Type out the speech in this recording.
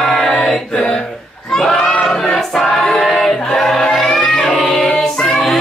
Bonne fête.